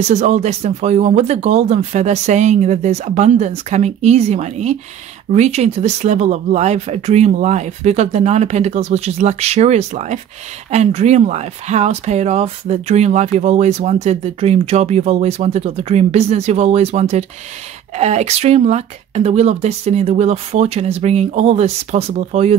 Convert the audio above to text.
This is all destined for you. And with the golden feather saying that there's abundance coming, easy money, reaching to this level of life, a dream life. We've got the Nine of Pentacles, which is luxurious life, and dream life, house paid off, the dream life you've always wanted, the dream job you've always wanted, or the dream business you've always wanted. Extreme luck and the wheel of destiny, the wheel of fortune is bringing all this possible for you.